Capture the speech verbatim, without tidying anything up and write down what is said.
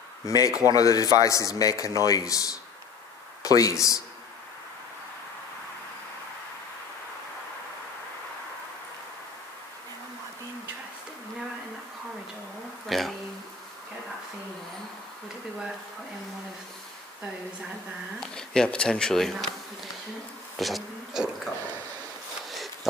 Make one of the devices make a noise. Please. You know what might be interesting? You know, out in that corridor where Yeah. you get that feeling, would it be worth putting one of those out there? Yeah, potentially. In that position? Just have, Maybe? What, the cat bottle?